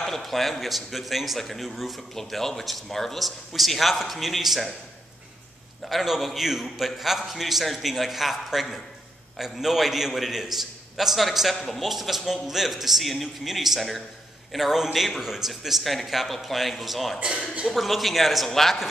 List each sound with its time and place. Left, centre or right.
0.0 s a man's voice: centre
5.9 s a man's voice: centre
17.2 s a man's voice: right
17.6 s a man's voice: centre